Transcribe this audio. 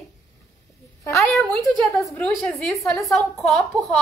Ai, é muito Dia das Bruxas isso. Olha só, um copo